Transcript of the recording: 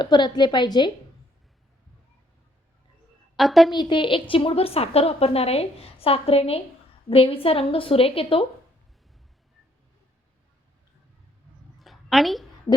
परतले पाहिजे. आता मी इथे एक चिमूटभर साखर वापरणार आहे. साखरेने ग्रेव्हीचा रंग सुरेख येतो आणि.